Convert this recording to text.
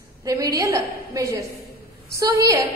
Remedial measures. So here